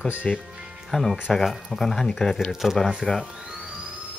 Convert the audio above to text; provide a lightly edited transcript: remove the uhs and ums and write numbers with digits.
少し刃の大きさが他の刃に比べるとバランスが。